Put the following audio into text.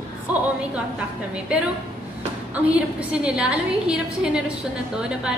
Oo, may contact kami. Pero, ang hirap kasi nila. Alam mo yung hirap sa henerasyon na to, na parang